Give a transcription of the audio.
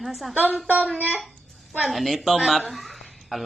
ต้มต้มเนี่ย อันนี้ต้มครับ.